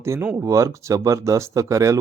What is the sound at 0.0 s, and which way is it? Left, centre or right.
Speech, right.